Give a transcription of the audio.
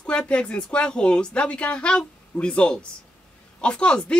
Square pegs in square holes that we can have results. Of course, this